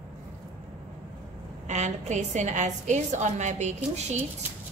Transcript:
And placing as is on my baking sheet.